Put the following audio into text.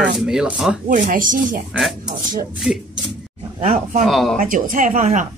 就没了啊，味儿还新鲜，哎，好吃。嘿，然后把韭菜放上。